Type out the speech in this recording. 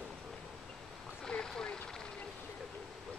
See your 4-H.